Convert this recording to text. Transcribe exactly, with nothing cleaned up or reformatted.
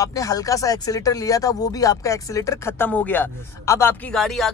आपने हल्का सा एक्सेलेरेटर लिया था, वो भी आपका एक्सेलेरेटर खत्म हो गया। अब आपकी गाड़ी आ